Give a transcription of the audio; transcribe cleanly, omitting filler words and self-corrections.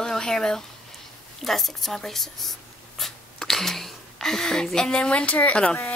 Little hair bow that sticks to my braces. You're crazy. And then winter. Hold on.